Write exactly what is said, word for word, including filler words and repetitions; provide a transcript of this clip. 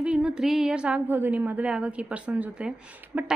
ಇನ್ನೂ three years ಆಗ್ಬೋದು ನಿಮ್ಮ ಮದುವೆ ಆಗೋಕ್ಕೆ ಈ ಪರ್ಸನ್ ಜೊತೆ, ಬಟ್.